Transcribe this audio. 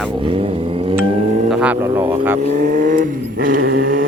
ครับผม สภาพหล่อๆครับ